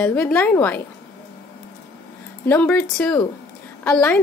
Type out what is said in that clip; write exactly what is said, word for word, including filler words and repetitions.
With line Y. Number two, a line